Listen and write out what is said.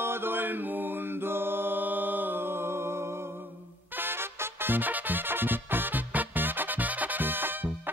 Todo el mundo.